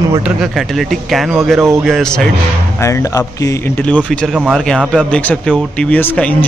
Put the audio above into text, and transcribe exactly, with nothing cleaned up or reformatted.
Inverter का catalytic can वगैरह हो गया इस साइड, एंड आपकी इंटेलिगो फीचर का मार्क यहाँ पे आप देख सकते हो। T V S का इंजन।